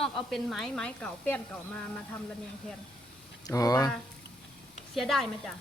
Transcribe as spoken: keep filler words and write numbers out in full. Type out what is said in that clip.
อกเอาเป็นไม้ไม้เก่าแป้นเก่ามามาทำระเนียงแทน อ๋อ เพราะว่า เสียได้ไหมจ๊ะ